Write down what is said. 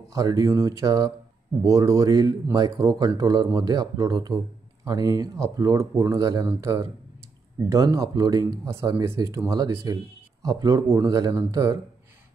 आर्डिनोच्या बोर्डवरील micro कंट्रोलरमध्ये upload होतो आणि upload पूर्ण झाल्यानंतर डन अपलोडिंग असा मेसेज तुम्हाला दिसेल. अपलोड पूर्ण झाल्यानंतर.